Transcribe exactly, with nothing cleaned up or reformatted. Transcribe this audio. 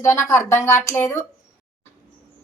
నాకు అర్థం కావట్లేదు.